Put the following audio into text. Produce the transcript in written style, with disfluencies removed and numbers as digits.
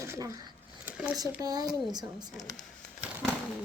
นะเราเช็คไปได้หนึ่งสองสาม